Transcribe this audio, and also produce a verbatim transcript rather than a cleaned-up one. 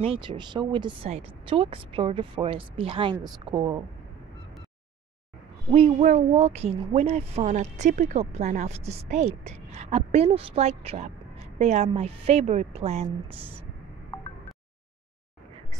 Nature, so we decided to explore the forest behind the school. We were walking when I found a typical plant of the state, a Venus flytrap. They are my favorite plants.